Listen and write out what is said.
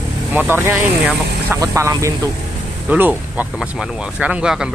Motornya ini ya sangkut palang pintu. Dulu waktu masih manual. Sekarang gue akan.